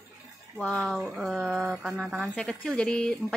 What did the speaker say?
Wow, karena tangan saya kecil jadi 4.